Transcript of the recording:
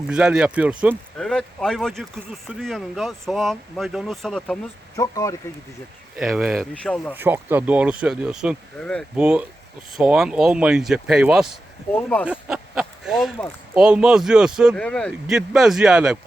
Güzel yapıyorsun. Evet, ayvacık kuzusunun yanında soğan, maydanoz salatamız çok harika gidecek. Evet. İnşallah. Çok da doğru söylüyorsun. Evet. Bu soğan olmayınca peyvaz Olmaz. Olmaz. olmaz diyorsun. Evet. Gitmez yani.